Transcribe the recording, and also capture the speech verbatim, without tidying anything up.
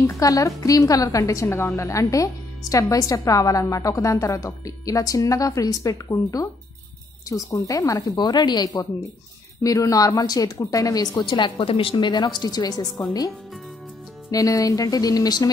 Pink colour cream colour కంటే చిన్నగా ఉండాలి, అంటే step by step రావాలన్నమాట, ఒకదాని తర్వాత ఒకటి. ఇలా చిన్నగా ఫ్రిల్స్ పెట్టుకుంటూ చూసుకుంటే మనకి బో రెడీ అయిపోతుంది. మీరు నార్మల్ చేతి కుట్టైనా వేసుకోవచ్చు, లేకపోతే మిషన్ మీదైనా ఒక స్టిచ్ వేసేసుకోండి. నేను ఏంటంటే దీన్ని మిషన్